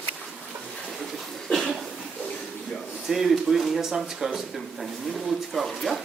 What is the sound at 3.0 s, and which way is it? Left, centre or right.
Speech, centre.